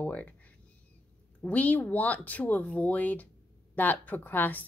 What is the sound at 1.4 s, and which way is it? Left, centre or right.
Speech, left.